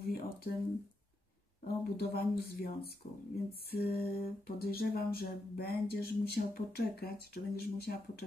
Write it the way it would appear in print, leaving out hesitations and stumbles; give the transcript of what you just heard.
Mówi o tym, o budowaniu związku, więc podejrzewam, że będziesz musiał poczekać, czy będziesz musiała poczekać.